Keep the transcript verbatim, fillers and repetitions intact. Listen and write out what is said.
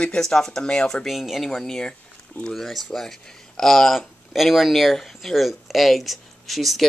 Pissed off at the male for being anywhere near. Ooh, nice flash. Uh, anywhere near her eggs. She's